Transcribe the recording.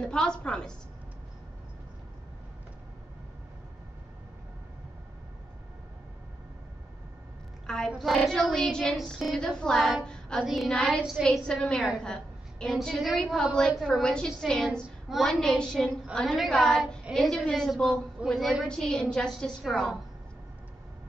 The Paws Promise. I pledge allegiance to the flag of the United States of America and to the republic for which it stands, one nation, under God, indivisible, with liberty and justice for all.